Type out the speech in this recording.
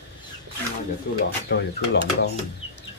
Giờ tôi lọ cho giờ tôi lọ đâu.